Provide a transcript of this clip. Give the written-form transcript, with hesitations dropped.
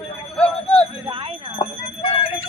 যায় না।